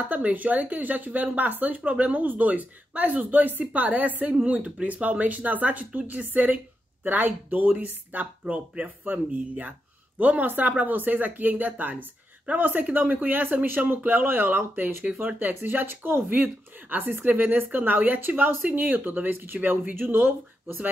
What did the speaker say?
Exatamente. Olha que eles já tiveram bastante problema os dois, mas os dois se parecem muito, principalmente nas atitudes de serem traidores da própria família. Vou mostrar para vocês aqui em detalhes. Para você que não me conhece, eu me chamo Cleo Loyola, autêntica e Fortex, e já te convido a se inscrever nesse canal e ativar o sininho. Toda vez que tiver um vídeo novo, você vai